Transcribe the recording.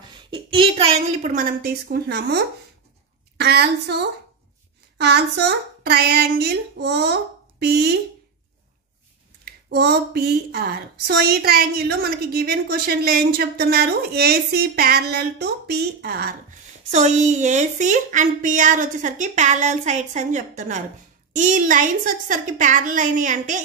ఈ ట్రయాంగిల్ ఇప్పుడు మనం తీసుకుంటున్నాము. Also triangle OPR. So ఈ ట్రయాంగిల్లో మనకి గివెన్ క్వశ్చన్లో ఏం చెప్తున్నారు? AC parallel to PR. So ఈ AC and PR వచ్చేసరికి ప్యారలల్ సైడ్స్ అని చెప్తున్నారు. ఈ లైన్స్ వచ్చేసరికి ప్యారలల్ అయినాయి అంటే.